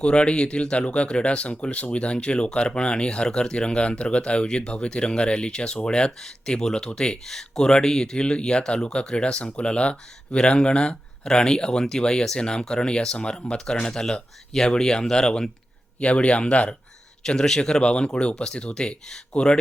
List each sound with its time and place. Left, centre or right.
0.0 s speech: left
16.0 s speech: left
17.2 s speech: centre